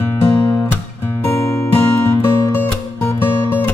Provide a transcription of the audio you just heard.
(no speech)